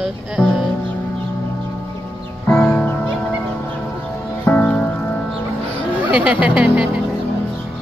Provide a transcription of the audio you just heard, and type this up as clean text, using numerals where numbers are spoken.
Uh-oh.